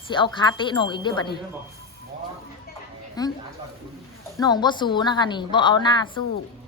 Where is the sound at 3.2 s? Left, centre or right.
Centre.